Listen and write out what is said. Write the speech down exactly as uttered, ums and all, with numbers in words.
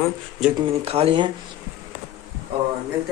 जो कि मैंने खा लिए हैं। और मिलते।